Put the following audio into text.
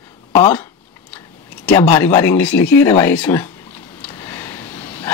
और क्या भारी भारी इंग्लिश लिखी है रे भाई इसमें।